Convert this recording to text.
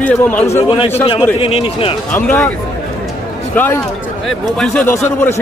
এবং মানুষের উপর বিশ্বাস করে আমরা প্রায় 210-এর উপরে।